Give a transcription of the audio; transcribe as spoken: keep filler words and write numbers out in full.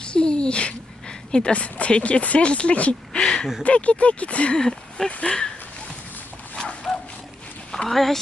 He, he doesn't take it seriously. Take it, take it. Å, jeg.